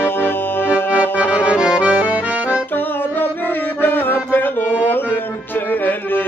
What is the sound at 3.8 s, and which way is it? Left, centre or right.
Music, left.